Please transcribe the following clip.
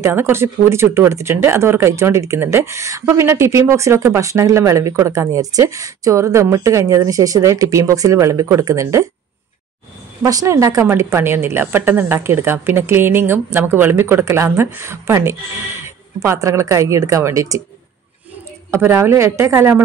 കുറച്ച് പൂരി ചുട്ടു കൊടുത്തിട്ടുണ്ട്, അത് അവർ കഴിച്ചുകൊണ്ടിരിക്കുന്നുണ്ട്. അപ്പോൾ പിന്നെ ടിപ്പിൻ ബോക്സിലൊക്കെ ഭക്ഷണമെല്ലാം വിളമ്പി കൊടുക്കാമെന്ന് വിചാരിച്ച് ചോറ് ദമ്മിട്ട് കഴിഞ്ഞതിന് ശേഷം ഇതേ ടിപ്പിൻ ബോക്സിൽ വിളമ്പി കൊടുക്കുന്നുണ്ട്. ഭക്ഷണം ഉണ്ടാക്കാൻ വേണ്ടി പണിയൊന്നുമില്ല, പെട്ടെന്ന് ഉണ്ടാക്കിയെടുക്കാം. പിന്നെ ക്ലീനിങ്ങും നമുക്ക് വിളമ്പി കൊടുക്കലാന്ന് പണി, പാത്രങ്ങൾ കഴുകിയെടുക്കാൻ വേണ്ടിയിട്ട്. അപ്പോൾ രാവിലെ 8:15.